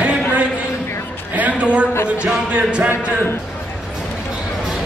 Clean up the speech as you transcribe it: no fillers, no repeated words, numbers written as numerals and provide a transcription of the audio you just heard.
Hand raking and to work with a John Deere tractor.